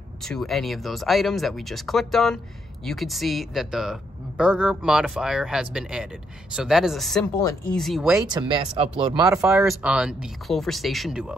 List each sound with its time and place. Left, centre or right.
0.2 s speech: centre
8.3 s speech: centre